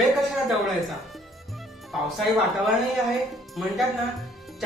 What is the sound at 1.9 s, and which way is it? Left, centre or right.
Speech, centre.